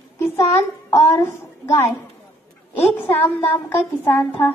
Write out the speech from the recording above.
किसान और गाय। एक श्याम नाम का किसान था।